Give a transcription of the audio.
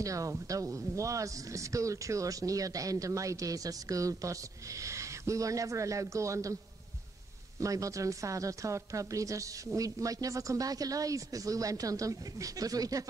No, there was school tours near the end of my days of school, but we were never allowed to go on them. My mother and father thought probably that we might never come back alive if we went on them, but we never.